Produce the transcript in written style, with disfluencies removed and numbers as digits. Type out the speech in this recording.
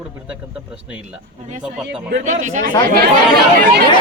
ಬಿಡ್ತಕ್ಕಂಥ ಪ್ರಶ್ನೆ ಇಲ್ಲ. ಇದನ್ನ ಸ್ವಲ್ಪ ಅರ್ಥ ಮಾಡ್ಕೊಳ್ಳಿ.